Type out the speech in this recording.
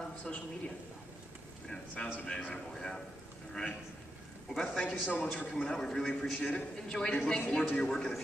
Social media. Yeah, it sounds amazing. Incredible, yeah. All right. Well, Beth, thank you so much for coming out. We really appreciate it. We look Enjoyed it, thank you. forward to your work in the